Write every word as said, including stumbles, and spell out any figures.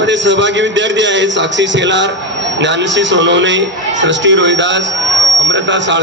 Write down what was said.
मध्ये सहभागी विद्यार्थी आहेत साक्षी शेलार, ज्ञानश्री सोनवणे, सृष्टी रोहिदास, अमृता साळ.